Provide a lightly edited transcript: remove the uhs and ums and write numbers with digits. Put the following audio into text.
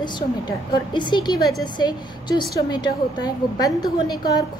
Stomata. और इसी की वजह से जो स्टोमेटा होता है वो बंद होने का और